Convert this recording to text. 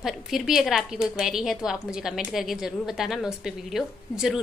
फिर भी अगर आपकी कोई क्वेरी है तो आप मुझे कमेंट करके ज़रूर बताना, मैं उस पर वीडियो ज़रूर।